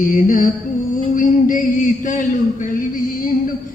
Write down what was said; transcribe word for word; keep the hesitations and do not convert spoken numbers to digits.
വീണപൂവിന്റെ ഇതളുകൾ വീണ്ടും.